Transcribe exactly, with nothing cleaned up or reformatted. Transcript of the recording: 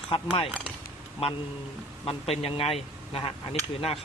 คลัตช์ไหม้ มัน มันเป็นยังไงนะฮะอันนี้คือหน้า